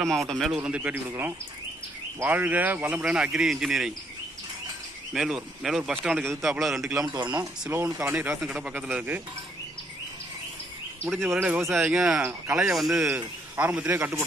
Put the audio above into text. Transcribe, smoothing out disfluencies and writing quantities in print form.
மாவட்டம் மேலூர் வந்து பேட்டி கொடுக்குறோம். வாழ்க வளமுடன் agri engineering, Melur. Melur bus ஸ்டாண்டுக்கு எதிர்த்தாப்புல 2 கிலோமீட்டர் வரணும். Ceylon colony ration கடை பக்கத்தில் இருக்குது. முடிஞ்ச வரையில் விவசாயிங்க களையை வந்து ஆரம்பத்திலே கட்டுப்படுத்தணும்.